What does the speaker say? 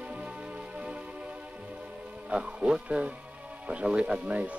Охота, пожалуй, одна из